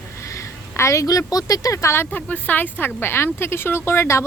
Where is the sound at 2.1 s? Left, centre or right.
Left.